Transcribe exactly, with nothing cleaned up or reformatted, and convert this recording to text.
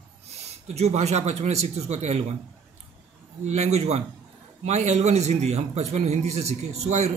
तो जो भाषा आप बचपन में सीखते उसको कहते हैं L one. Language one. My L one is Hindi. हम बचपन में हिंदी से सीखे। So I.